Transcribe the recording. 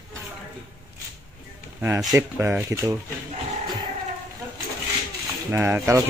Nah, sip, nah, gitu. Nah, kalau